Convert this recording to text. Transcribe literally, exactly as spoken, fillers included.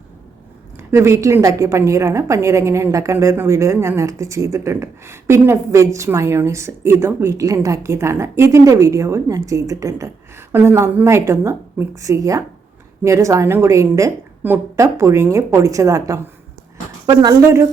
ഇത് വീട്ടിലുണ്ടാക്കിയ പന്നീറാണ്. പന്നീർ എങ്ങനെ ഉണ്ടാക്കേണ്ടതെന്ന് വീഡിയോ ഞാൻ നേരത്തെ ചെയ്തിട്ടുണ്ട്. പിന്നെ വെജ് മയോണീസ്, ഇതും വീട്ടിലുണ്ടാക്കിയതാണ്. ഇതിന്റെ വീഡിയോവും ഞാൻ ചെയ്തിട്ടുണ്ട്. ഒന്ന് നന്നായിട്ടൊന്ന് മിക്സ് ചെയ്യുക. ഇനിയൊരു സാധനം കൂടെ ഉണ്ട്, മുട്ട പുഴുങ്ങി പൊടിച്ചതാട്ടോ. അപ്പോൾ നല്ലൊരു.